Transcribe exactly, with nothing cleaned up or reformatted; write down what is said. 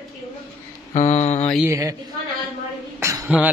हाँ ये है। हाँ।